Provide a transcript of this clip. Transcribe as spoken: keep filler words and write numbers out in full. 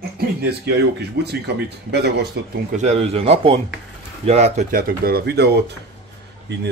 Így néz ki a jó kis bucink, amit bedagasztottunk az előző napon. Ugye láthatjátok belőle a videót. Így néz.